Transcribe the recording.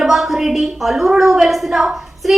ప్రభాకర్ రెడ్డి అల్లూరులో వెలసిన శ్రీ